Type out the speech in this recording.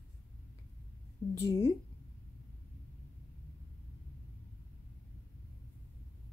Du.